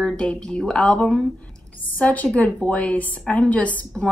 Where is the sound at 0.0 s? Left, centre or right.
Centre.